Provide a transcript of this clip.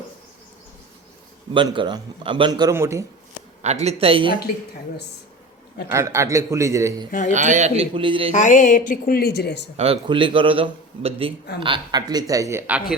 બંધ કરો, આ બંધ કરો મોટી. આટલી જ થાય છે. આટલી જ થાય બસ. આટલી ખુલ્લી જ રહે છે. હા. આ આટલી ખુલ્લી જ રહે છે. હા, એ એટલી ખુલ્લી જ રહેશે. હવે ખુલ્લી કરો તો બધી. આમ. આટલી જ થાય છે આખી.